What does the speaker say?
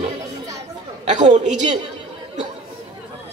এখন এই যে।